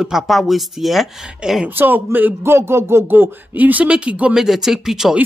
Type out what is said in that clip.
Papa waist, yeah. So go, go, go, go. You say make e go, make dem take picture. If